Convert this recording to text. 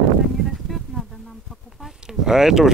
Это не растет, надо нам покупать. А это уже.